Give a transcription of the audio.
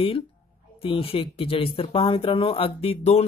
येईल 341. तर पहा मित्रांनो, अगदी दोन.